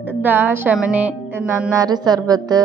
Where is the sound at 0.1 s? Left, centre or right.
Right.